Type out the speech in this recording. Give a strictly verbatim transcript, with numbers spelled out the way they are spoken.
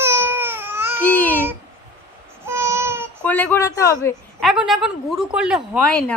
কি কোলে ঘোরাতে হবে এখন? এখন গুরু করলে হয় না।